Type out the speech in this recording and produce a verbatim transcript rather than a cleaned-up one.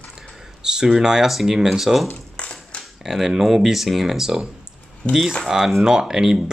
Tsurinoya Sinking Pencil, and the Nobi Sinking Pencil. These are not any.